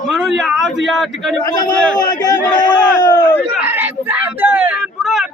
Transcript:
म्हणून आज या ठिकाणी पोहोचले. इथून पुढे.